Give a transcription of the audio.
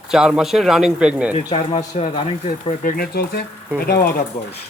4 মাসের running pregnant. 4 মাস running pregnant চলছে, এটাও অদাঁত বয়স।